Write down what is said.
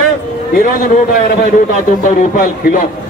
ఈ రోజు 180, 190 రూపాయలు కిలో.